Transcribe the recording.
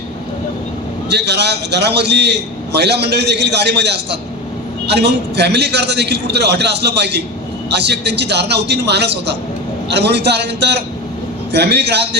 जे घरामधली महिला मंडळी देखील गाडीमध्ये असतात आणि मग फॅमिली करता देखील कुठेतरी हॉटेल असलं पाहिजे, अशी एक त्यांची धारणा होती आणि मानस होता. आणि म्हणून इथं आल्यानंतर फॅमिली ग्राहक.